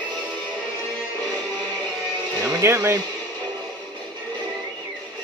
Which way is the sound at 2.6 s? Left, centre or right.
Right.